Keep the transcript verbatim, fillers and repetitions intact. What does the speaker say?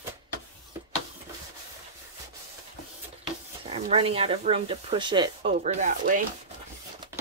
I'm running out of room to push it over that way.